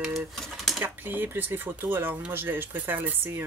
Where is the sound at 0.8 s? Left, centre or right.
Right.